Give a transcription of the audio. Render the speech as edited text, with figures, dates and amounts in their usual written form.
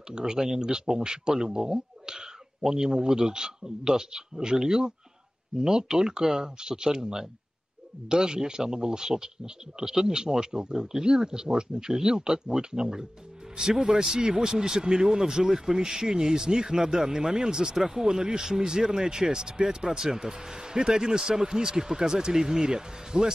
Гражданину без помощи по-любому. Он ему даст жилье, но только в социальный найм. Даже если оно было в собственности. То есть он не сможет его приватизировать, не сможет ничего сделать, так будет в нем жить. Всего в России 80 миллионов жилых помещений. Из них на данный момент застрахована лишь мизерная часть – 5%. Это один из самых низких показателей в мире. Власти